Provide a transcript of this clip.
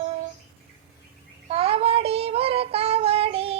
कावडीवर कावडी.